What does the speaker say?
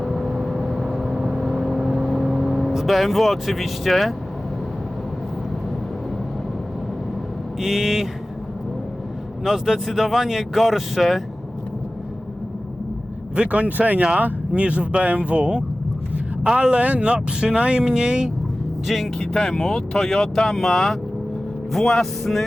Z BMW oczywiście. I no zdecydowanie gorsze wykończenia niż w BMW, ale no przynajmniej dzięki temu Toyota ma własny